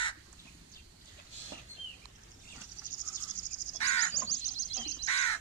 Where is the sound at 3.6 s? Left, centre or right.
Left.